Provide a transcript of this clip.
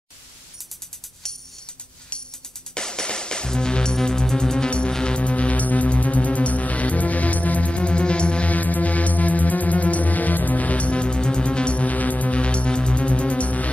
(no speech)